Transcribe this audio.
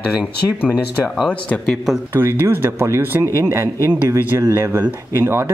Gathering, Chief Minister urged the people to reduce the pollution in an individual level in order